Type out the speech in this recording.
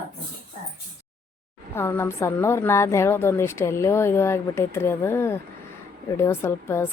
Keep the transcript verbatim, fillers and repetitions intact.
ನಮ್ಮ ಸಣ್ಣವ್ರು ನಾದು ಹೇಳೋದು ಒಂದಿಷ್ಟು ಎಲ್ಲೋ ಇದು ಆಗಿಬಿಟ್ಟೈತ್ರಿ ಅದು ವಿಡಿಯೋ ಸ್ವಲ್ಪ.